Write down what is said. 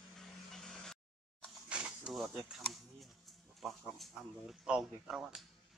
ស្រួលអត់ចេះខំគ្នាបោះកំអំមើតងគេក្រៅ។